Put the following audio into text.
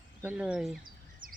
ก็เลย